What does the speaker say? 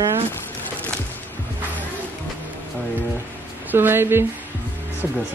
Oh yeah. So maybe. It's a good